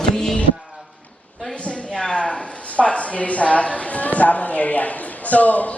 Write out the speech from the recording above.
Three tourism spots diri sa among area. So,